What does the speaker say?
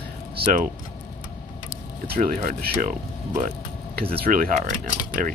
So it's really hard to show, but because it's really hot right now. There we